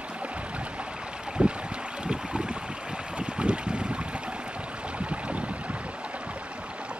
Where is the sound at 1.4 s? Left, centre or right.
Right.